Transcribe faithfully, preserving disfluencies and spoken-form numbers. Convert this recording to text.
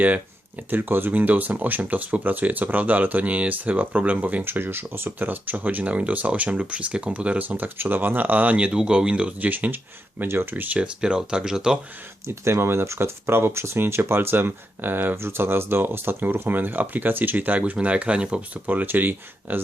Tylko z Windowsem osiem to współpracuje, co prawda, ale to nie jest chyba problem, bo większość już osób teraz przechodzi na Windowsa osiem lub wszystkie komputery są tak sprzedawane, a niedługo Windows dziesięć będzie oczywiście wspierał także to. I tutaj mamy na przykład w prawo przesunięcie palcem, e, wrzuca nas do ostatnio uruchomionych aplikacji, czyli tak jakbyśmy na ekranie po prostu polecieli.